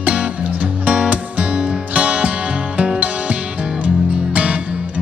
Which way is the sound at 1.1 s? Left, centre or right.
Right.